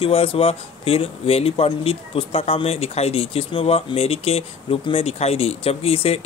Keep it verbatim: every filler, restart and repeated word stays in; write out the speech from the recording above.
वर्ष वह फिर वेली पंडित पुस्तिका में दिखाई दी, जिसमें वह मैरी के रूप में दिखाई दी, जबकि इसे।